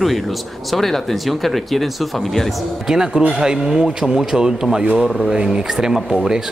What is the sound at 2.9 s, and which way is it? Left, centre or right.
Speech, centre.